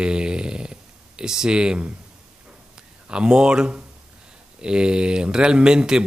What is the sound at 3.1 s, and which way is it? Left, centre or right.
A man's voice, centre.